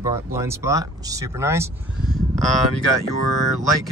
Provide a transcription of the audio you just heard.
Blind spot, which is super nice. You got your light.